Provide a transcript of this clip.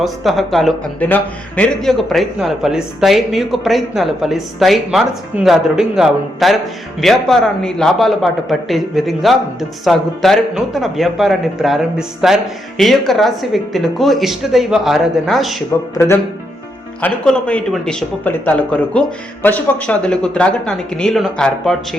ప్రోత్సాహకాలు అందిన నిరుద్యోగ ప్రయత్నాలు ఫలిస్తాయి. మీ యొక్క ప్రయత్నాలు ఫలిస్తాయి. మానసికంగా దృఢంగా ఉంటారు. వ్యాపారాన్ని లాభాల బాట పట్టే విధంగా ముందుకు సాగుతారు. నూతన వ్యాపారాన్ని ప్రారంభిస్తారు. ఈ యొక్క రాశి వ్యక్తులకు ఇష్టదైవ ఆరాధన శుభప్రదం. అనుకూలమైనటువంటి శుభ ఫలితాల కొరకు పశుపక్షాదులకు త్రాగటానికి నీళ్లను ఏర్పాటు.